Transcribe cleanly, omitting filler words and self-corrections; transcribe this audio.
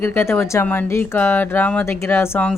దగ్గరికి అయితే వచ్చామండి. ఇక డ్రామా దగ్గర సాంగ్స్.